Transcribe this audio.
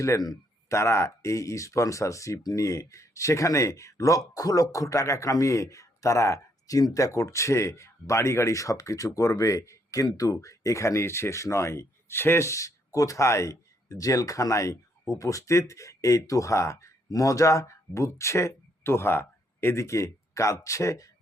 ছিলেন তারা এই স্পন্সরশিপ নিয়ে সেখানে লক্ষ লক্ষ টাকা কামিয়ে তারা চিন্তা করছে বাড়ি গাড়ি সব কিছু করবে, কিন্তু এখানেই শেষ নয়। শেষ কোথায়? জেলখানায় উপস্থিত এই তোহা। মজা বুঝছে তোহা, এদিকে কাঁদছে।